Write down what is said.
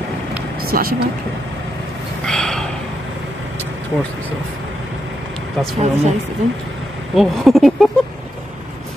Smash it back. It's worse stuff. That's phenomenal. Taste, isn't it? Oh.